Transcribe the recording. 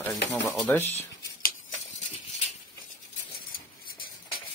Jakbyś mogła odejść.